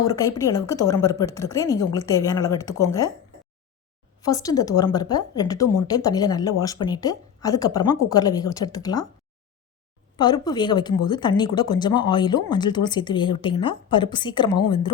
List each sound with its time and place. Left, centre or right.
0.1 s speech: centre
4.2 s speech: centre
10.2 s speech: centre